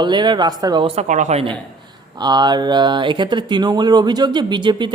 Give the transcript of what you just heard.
জলের আর রাস্তার ব্যবস্থা করা হয়নি। আর এক্ষেত্রে তৃণমূলের অভিযোগ যে বিজেপি।